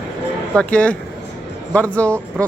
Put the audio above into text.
Takie bardzo proste.